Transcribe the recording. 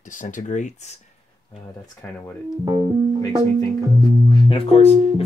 disintegrates. That's kind of what it makes me think of. And of course, if